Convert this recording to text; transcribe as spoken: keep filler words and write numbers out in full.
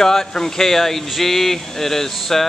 Scott from K I G. It is Saturday.